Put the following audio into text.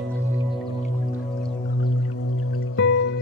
(no speech)